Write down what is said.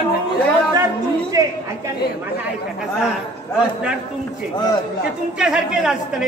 फौजदार तुमचे, ऐका नाही माझा, ऐका कसा, फौजदार तुमचे ते तुमच्यासारखेच असतले.